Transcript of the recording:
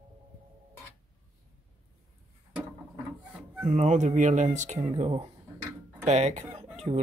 Now the rear lens can go back. You will